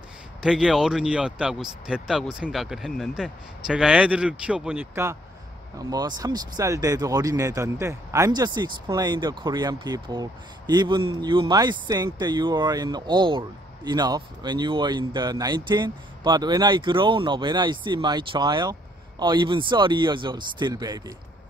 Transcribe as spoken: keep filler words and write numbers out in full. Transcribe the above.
되게 어른이었다고 됐다고 생각을 했는데 제가 애들을 키워보니까 뭐 서른 살 돼도 어린애던데. I'm just explaining the Korean people. Even you might think that you are in old enough when you were in the nineteen, but when I grown up, when I see my child, or even thirty years old, still baby.